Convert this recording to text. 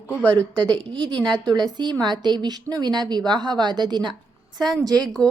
ಬರುತ್ತದೆ. ಈ ದಿನ ತುಳಸಿ ಮಾತೆ ವಿಷ್ಣುವಿನ ವಿವಾಹವಾದ ದಿನ. ಸಂಜೆ.